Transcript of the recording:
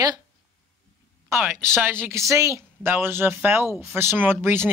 Yeah. Alright, so as you can see, that was a fail. For some odd reason,